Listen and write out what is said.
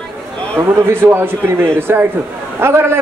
Vamos no visual de primeiro, certo? Agora.